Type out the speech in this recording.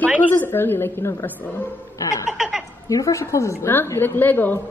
It closes early, like Universal. Universal closes late. Huh? You like Lego.